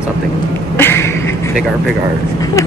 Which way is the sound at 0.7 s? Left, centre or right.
Centre.